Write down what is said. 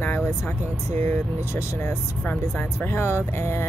I was talking to the nutritionist from Designs for Health, and